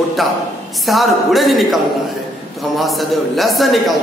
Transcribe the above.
छोटा सार गुणज निकालना है तो हम वहां सदैव लसा निकालते।